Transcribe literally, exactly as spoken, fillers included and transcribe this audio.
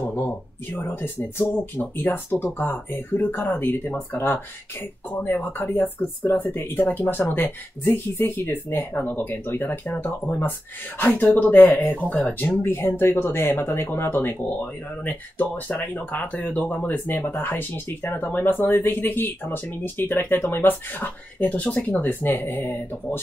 のいろいろですね、臓器のイラストとか、えー、フルカラーで入れてますから、結構ね、わかりやすく作らせていただきましたので、ぜひぜひですね、あの、ご検討いただきたいなと思います。はい、ということで、えー、今回は準備編ということで、またね、この後ね、こう、いろいろね、どうしたらいいのかという動画もですね、また配信していきたいなと思いますので、ぜひぜひ楽しみにしていただきたいと思います。あ、えっと、書籍のですね、えっと、公